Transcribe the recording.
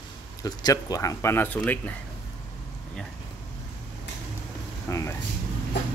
Thực chất của hãng Panasonic này. Hàng này.